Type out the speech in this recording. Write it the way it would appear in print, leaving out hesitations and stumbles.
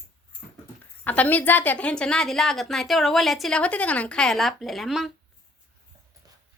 आता मीच जाते, आता ह्यांच्या नादी लागत नाही. तेवढं वल्या चिल्या होते का नाही खायला आपल्याला मग.